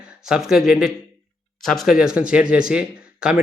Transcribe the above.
Subscribe చేయండి. Subscribe చేసుకుని share చేసి కామెంట్.